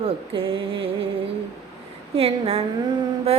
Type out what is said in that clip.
என் அன்ப.